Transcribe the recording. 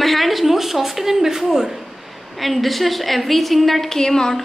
My hand is more softer than before. And this is everything that came out.